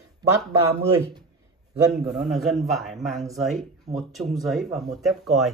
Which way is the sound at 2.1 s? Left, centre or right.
Centre.